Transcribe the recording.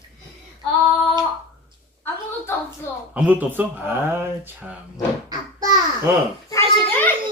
아무것도 없어. 아무것도 없어? 아, 참. 아빠. 어. 사실은.